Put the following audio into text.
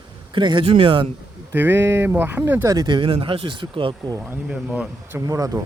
그냥 해주면 대회 뭐 한 면짜리 대회는 할 수 있을 것 같고, 아니면 뭐 정모라도.